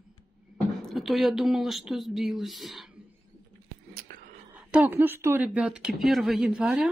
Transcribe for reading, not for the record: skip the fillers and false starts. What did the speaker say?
А то я думала, что сбилась. Так, ну что, ребятки, 1 января.